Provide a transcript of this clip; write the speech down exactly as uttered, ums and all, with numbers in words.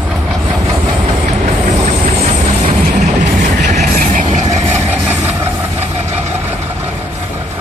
(no speech)